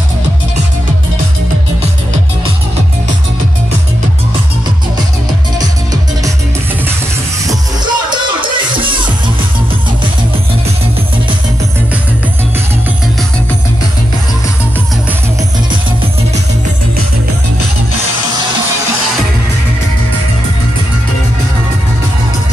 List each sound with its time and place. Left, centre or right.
7.4 s music: centre